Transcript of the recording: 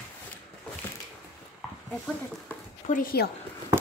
And put it here.